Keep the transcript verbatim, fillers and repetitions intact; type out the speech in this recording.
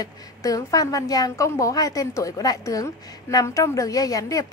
Tướng Phan Văn Giang công bố hai tên tuổi của đại tướng nằm trong đường dây gián điệp.